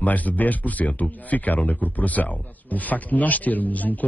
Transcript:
Mais de 10% ficaram na corporação. O facto de nós termos um